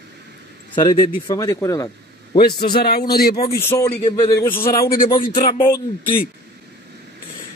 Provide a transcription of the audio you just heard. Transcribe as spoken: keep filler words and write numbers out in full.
Sarete diffamati e querelati. Questo sarà uno dei pochi soli che vedete, questo sarà uno dei pochi tramonti.